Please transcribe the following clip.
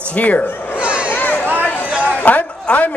Here. I'm